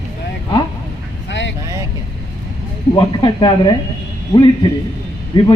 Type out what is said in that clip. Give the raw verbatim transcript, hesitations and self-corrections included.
ಆ? ಒಗ್ಗಟ್ಟಾದ್ರೆ ಉಳಿತೀರಿ. ವಿಭಜನೆ.